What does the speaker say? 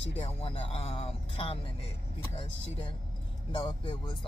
She didn't want to comment it because she didn't know if it was.